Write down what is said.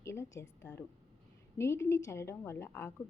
ఇలా చేస్తారు. నీటిని చల్లడం వల్ల ఆకు.